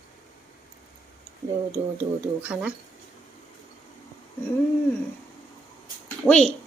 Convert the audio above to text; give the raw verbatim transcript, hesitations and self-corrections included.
ดูดูดูดูค่ะนะ อืม อุ้ย